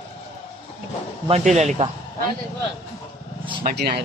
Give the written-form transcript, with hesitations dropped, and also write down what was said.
Bunty ललिका। Bunty.